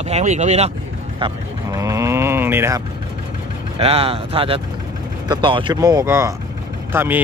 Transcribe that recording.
แพงไปอีกนะพี่เนาะครับ นี่นะครับ แต่ถ้าจะต่อชุดโม่ก็ ถ้ามี